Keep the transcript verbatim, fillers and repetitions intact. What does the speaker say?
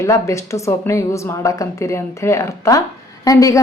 ಎಲ್ಲ best ಸೋಪ್ನೇ use ಮಾಡಕ್ಕಂತೀರಿ ಅಂಥೇಳಿ ಅರ್ಥ. ಆ್ಯಂಡ್ ಈಗ.